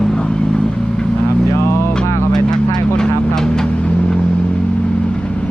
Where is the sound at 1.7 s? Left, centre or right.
Left.